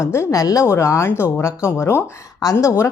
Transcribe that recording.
நல்ல ஒரு ஆழ்ந்த உறக்கம் வரும். அந்த